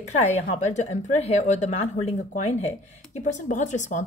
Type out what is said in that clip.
दिख रहा है यहाँ पर जो एम्परर है और the man holding a coin है, ये पर्सन बहुत रिस्पॉन्सिबल।